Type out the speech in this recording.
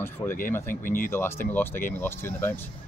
Before the game, I think we knew the last time we lost a game, we lost two in the bounce.